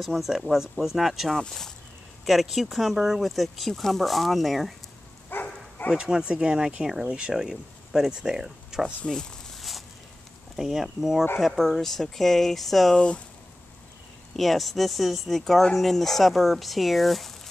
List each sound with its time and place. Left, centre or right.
0.0 s speech: centre
1.4 s speech: centre
2.2 s speech: centre
5.3 s dog: left
5.9 s speech: centre
9.0 s speech: centre
9.6 s a sound: centre
10.5 s speech: centre
11.3 s speech: centre
12.9 s speech: left
14.3 s speech: centre